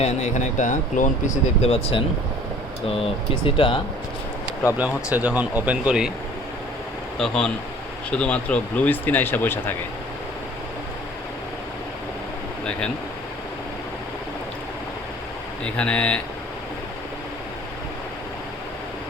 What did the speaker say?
এখানে একটা ক্লোন পিসি দেখতে পাচ্ছেন। তো পিসিটা প্রবলেম হচ্ছে, যখন ওপেন করি তখন শুধুমাত্র ব্লু স্ক্রিন আইসা বসে থাকে। দেখেন এখানে।